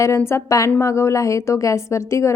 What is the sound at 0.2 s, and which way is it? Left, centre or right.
A woman's voice, left.